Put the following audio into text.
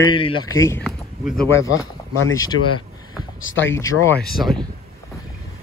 Really lucky with the weather, managed to stay dry, so.